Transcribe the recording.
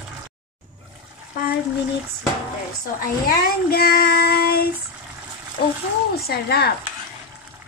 5 minutes later. So, ayan guys. Oh, sarap.